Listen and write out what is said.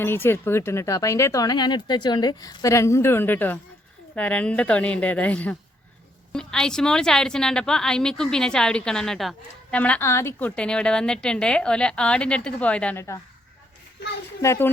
ഈ ചെരുപ്പ് കിട്ടുന്നു കേട്ടോ. അപ്പം അതിന്റെ തുണ ഞാൻ എടുത്ത് വെച്ചുകൊണ്ട് ഇപ്പം രണ്ടും ഉണ്ട് കേട്ടോ. രണ്ട് തുണയുണ്ട് ഏതായാലും. ഐഷുമോള് ചായ കുടിച്ചിട്ടുണ്ടപ്പോൾ അയിമയ്ക്കും പിന്നെ ചായ കുടിക്കണം കേട്ടോ. നമ്മളെ ആദിക്കുട്ടൻ ഇവിടെ വന്നിട്ടുണ്ട്. ഓലെ ആടിന്റെ അടുത്തേക്ക് പോയതാണ് കേട്ടോ. തുണി.